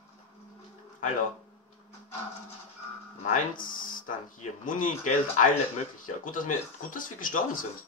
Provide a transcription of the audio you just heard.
Hallo. Meins, dann hier Muni, Geld, alles Mögliche. Gut, dass wir gestorben sind.